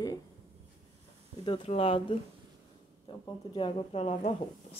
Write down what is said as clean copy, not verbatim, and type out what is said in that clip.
E do outro lado tem um ponto de água para lavar roupas.